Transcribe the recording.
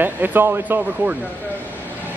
It's all recording.